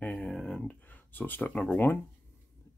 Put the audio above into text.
And so step number one